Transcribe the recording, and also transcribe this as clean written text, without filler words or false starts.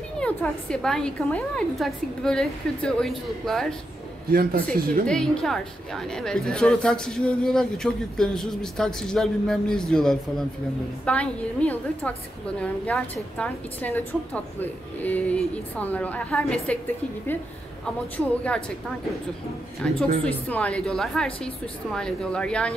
Biniyor taksiye. Ben yıkamaya verdim taksi gibi böyle kötü oyunculuklar. Bir Diyen taksici değil şekilde mi? inkar. Yani evet. evet. Peki sonra taksicilere diyorlar ki çok yükleniyorsunuz, biz taksiciler bilmem neyiz diyorlar falan filan böyle. Ben 20 yıldır taksi kullanıyorum. Gerçekten içlerinde çok tatlı insanlar var. Her meslekteki gibi ama çoğu gerçekten kötü. Yani çok suistimal ediyorlar. Her şeyi suistimal ediyorlar. Yani.